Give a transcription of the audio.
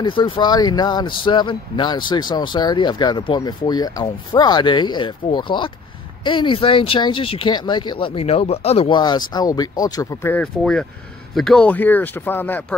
Monday through Friday, 9 to 7, 9 to 6 on Saturday. I've got an appointment for you on Friday at 4 o'clock. Anything changes, you can't make it, let me know. But otherwise, I will be ultra prepared for you. The goal here is to find that